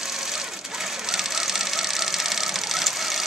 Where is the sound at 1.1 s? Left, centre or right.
Centre.